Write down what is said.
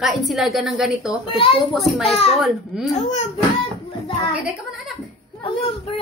Kain sila ng ganito. Tutubo si Michael. I want bread with that. Okay, dahil ka man, anak. I want bread.